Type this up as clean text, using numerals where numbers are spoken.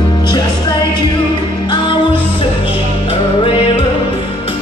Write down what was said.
Just like you, I was such a rebel.